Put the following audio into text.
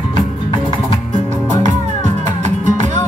(no speech)